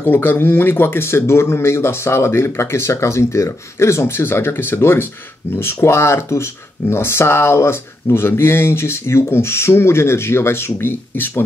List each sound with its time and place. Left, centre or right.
0.0 s speech: left